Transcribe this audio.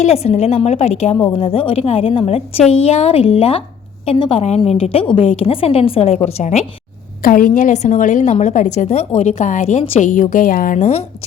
ഈ ലെസണിൽ നമ്മൾ പഠിക്കാൻ പോകുന്നത് ഒരു കാര്യം നമ്മൾ ചെയ്യാറില്ല എന്ന് പറയാൻ വേണ്ടിയിട്ട് ഉപയോഗിക്കുന്ന സെൻറ്റൻസുകളെ കുറിച്ചാണ്. കഴിഞ്ഞ ലെസണുകളിൽ നമ്മൾ പഠിച്ചത് ഒരു കാര്യം ചെയ്യുകയാണ്,